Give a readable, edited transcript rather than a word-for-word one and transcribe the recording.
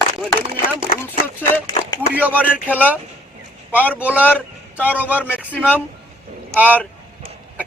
আমরা জেনে নিলাম। রুলস হচ্ছে 20 ওভারের খেলা, পার bowler 4 over maximum, আর।